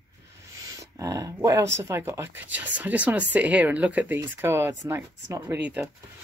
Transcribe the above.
What else have I got? I just want to sit here and look at these cards, and it's not really the